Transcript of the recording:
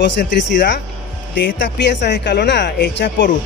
Concentricidad de estas piezas escalonadas hechas por